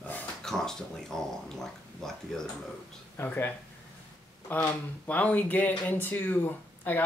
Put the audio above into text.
constantly on like the other modes. Okay. Why don't we get into, like,